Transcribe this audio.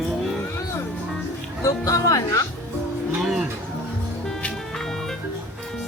ซุปก็อร่อยนะ อืม